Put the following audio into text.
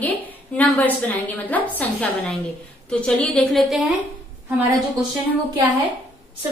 Numbers बनाएंगे, मतलब संख्या बनाएंगे। तो चलिए देख लेते हैं हमारा जो क्वेश्चन है वो क्या है।